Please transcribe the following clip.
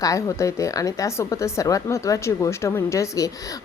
काय होतं ते. आणि त्यासोबतच सर्वात महत्त्वाची गोष्ट म्हणजेच की